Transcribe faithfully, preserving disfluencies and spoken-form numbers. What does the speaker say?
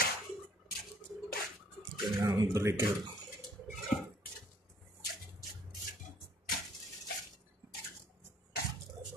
Kanyang breaker.